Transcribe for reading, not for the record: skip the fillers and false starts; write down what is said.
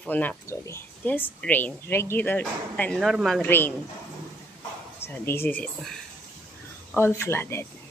Actually. Just rain. Regular and normal rain. So this is it. All flooded.